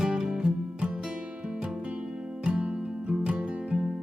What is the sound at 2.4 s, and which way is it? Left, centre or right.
Music, right.